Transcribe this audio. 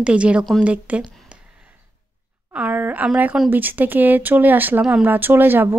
এই যে এরকম দেখতে। আর আমরা এখন বিচ থেকে চলে আসলাম, আমরা চলে যাব।